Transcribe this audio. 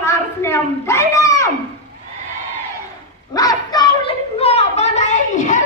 2 snem. Dei ne em? Nga sngew lyngngoh ba na ei